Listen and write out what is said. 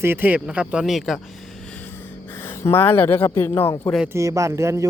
ศรีเทพนะครับ ตอนนี้ก็ มาแล้วเด้อครับพี่น้องผู้ใดที่บ้านเรือนอยู่